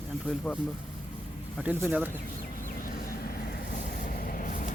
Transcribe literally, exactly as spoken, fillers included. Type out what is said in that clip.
ఎంత వెళ్ళిపోతుందో అటు వెళ్ళిపోయింది ఎదరికి.